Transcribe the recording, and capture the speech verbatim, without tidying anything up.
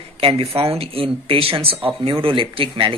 Can be found in patients of neuroleptic malignancy.